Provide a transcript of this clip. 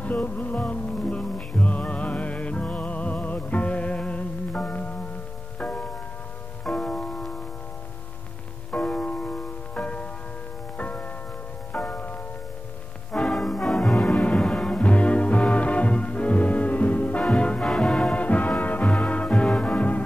Of London shine again.